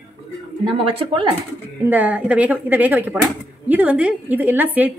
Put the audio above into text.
நம்ம வச்சிருக்கோம்ல இந்த இதை வேக வைக்க போகிறேன். இது வந்து இது எல்லாம் சேர்த்து.